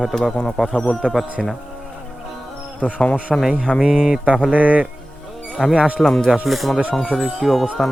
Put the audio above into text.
হয়তো বা কোনো কথা বলতে পারছি না, তো সমস্যা নেই। আমি তাহলে আসলাম যে আসলে তোমাদের সংসারের কী অবস্থা।